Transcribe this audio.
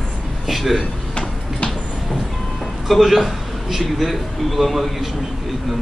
Kişilere. Kabaca bu şekilde uygulama girişimcilik eğitimden.